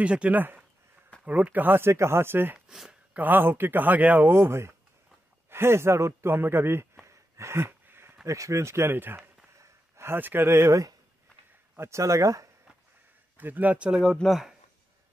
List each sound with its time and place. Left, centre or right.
0.0 s speech: centre
2.7 s speech: centre
3.2 s speech: right
4.3 s speech: right
7.1 s a sound: right
8.3 s speech: right
9.6 s a sound: right
11.7 s speech: right
12.0 s speech: right
13.4 s speech: right
14.2 s speech: centre